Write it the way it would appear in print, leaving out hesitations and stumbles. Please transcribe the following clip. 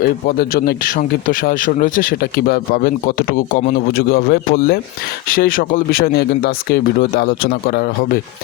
পদের জন্য একটি সংক্ষিপ্ত সাজেশন রয়েছে, সেটা কীভাবে পাবেন, কতটুকু কমন উপযোগী হবে পড়লে, সেই সকল বিষয় নিয়ে কিন্তু আজকে এই ভিডিওতে আলোচনা করা হবে।